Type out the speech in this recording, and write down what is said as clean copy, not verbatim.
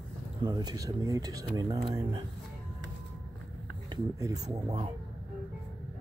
Another 278, 279, 284. Wow.